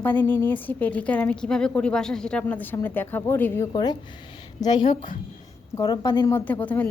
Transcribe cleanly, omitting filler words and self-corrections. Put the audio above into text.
পানি নিয়ে নিয়েছি। পেডিকেয়ার আমি কিভাবে করি বাসা সেটা আপনাদের সামনে দেখাবো রিভিউ করে। যাই হোক, গরম পানির মধ্যে প্রথমে।